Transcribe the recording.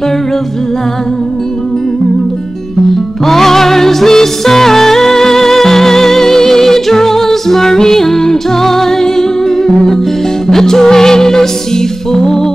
Of land. Parsley, sage, rosemary and thyme, between the sea.